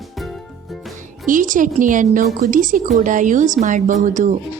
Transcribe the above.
ಈ ಚಟ್ನಿಯನ್ನು ಕುದಿಸಿ ಕೂಡ ಯೂಸ್ ಮಾಡಬಹುದು.